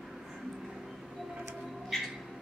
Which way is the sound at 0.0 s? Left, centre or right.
Centre.